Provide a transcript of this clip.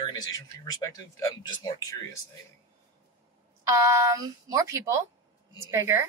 Organization from your perspective? I'm just more curious than anything. More people. It's bigger.